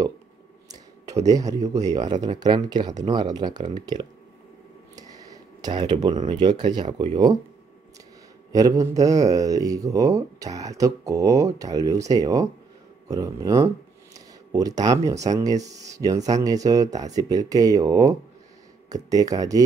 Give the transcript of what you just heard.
초대하려고 해요. ආරාධනා කරන්න කියලා හදනවා, ආරාධනා කරන්න කියලා. 자, 여러분 오늘 여기까지 하고요. 여러분들 이거 잘 듣고 잘 외우세요. 그러면 우리 다음 영상에서 다시 뵐게요. 그때까지.